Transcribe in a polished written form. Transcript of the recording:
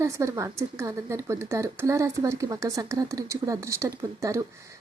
రాశి వారు మానసికంగా ఆనందాన్ని పొందుతారు. తులారాశి వారికి మకర సంక్రాంతి నుంచి కూడా అదృష్టాన్ని పొందుతారు.